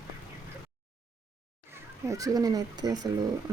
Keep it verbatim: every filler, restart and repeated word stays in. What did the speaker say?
యాక్చువల్గా నేనైతే అసలు.